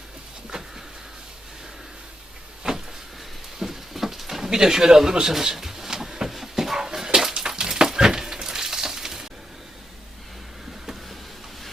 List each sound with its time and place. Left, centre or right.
0.5 s vehicle: right
2.6 s vehicle: right
3.6 s a sound: centre